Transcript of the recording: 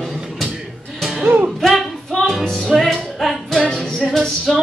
Back and forth we sway like branches in a storm.